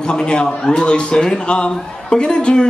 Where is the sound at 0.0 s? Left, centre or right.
Left.